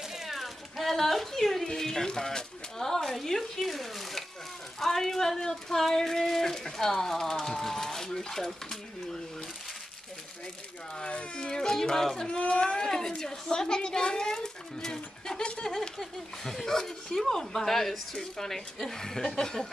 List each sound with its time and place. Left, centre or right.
0.1 s a child's voice: centre
11.0 s speech: left
11.3 s a child's voice: centre
12.3 s speech: left
12.7 s a child's voice: centre
18.1 s speech: centre
18.5 s a child's voice: centre